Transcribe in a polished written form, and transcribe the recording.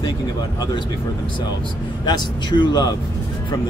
Thinking about others before themselves. That's true love from the